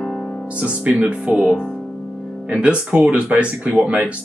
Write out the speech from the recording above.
suspended fourth. And this chord is basically what makes